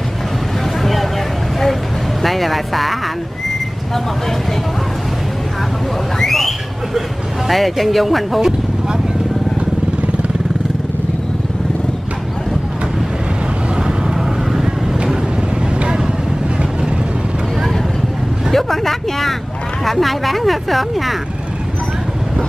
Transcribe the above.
Đây là bà xã anh. Đây là chân dung anh Phú. Chúc bán đắt nha. Hôm nay bán hết sớm nha.